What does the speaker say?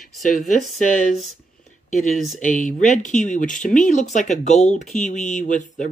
So this says it is a red kiwi, which to me looks like a gold kiwi with a